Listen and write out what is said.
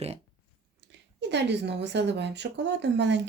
І далі знову заливаємо шоколадом маленький.